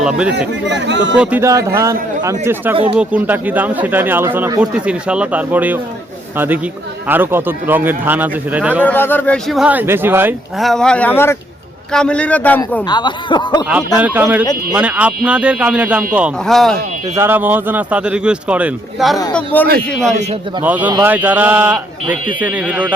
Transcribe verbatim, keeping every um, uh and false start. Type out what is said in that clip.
বেড়েছে। তো প্রতিটা ধান আমি চেষ্টা করব কোনটা কি দাম সেটা নিয়ে আলোচনা করতেছি ইনশাল্লাহ। তারপরে আহ, দেখি আরো কত রঙের ধান আছে সেটাই দেখো। বাজার বেশি ভাই। বেশি ভাই? হ্যাঁ ভাই, আমার কামিলির দাম কম। আপনার কামের মানে আপনাদের কামের দাম কম। হ্যাঁ। তো যারা মহাজন আছে তাদের রিকোয়েস্ট করেন। তার তো বলেছি ভাই। মহাজন ভাই যারা দেখতেছেন এই ভিডিওটা।